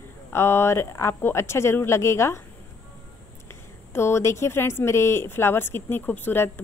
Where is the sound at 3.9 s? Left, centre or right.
Left.